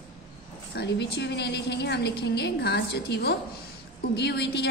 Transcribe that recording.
Sorry बिछी हुई नहीं लिखेंगे, हम लिखेंगे घास जो थी वो उगी हुई थी।